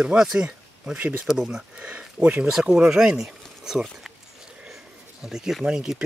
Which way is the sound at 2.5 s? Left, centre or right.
Centre.